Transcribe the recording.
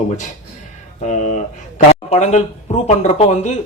Much. படங்கள் prove பண்றப்ப வந்து.